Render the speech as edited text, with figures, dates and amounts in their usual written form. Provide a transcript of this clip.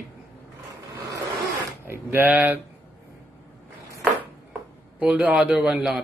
Like that. Pull the other one lang.